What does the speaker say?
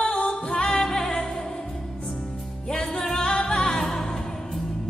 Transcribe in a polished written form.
Pirates, yes, there are.